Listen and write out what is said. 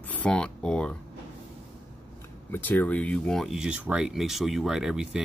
font or material you want. You just write, make sure you write everything.